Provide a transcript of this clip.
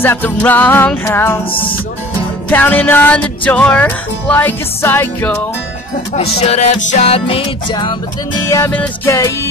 At the wrong house, pounding on the door like a psycho. They should have shot me down, but then the ambulance came.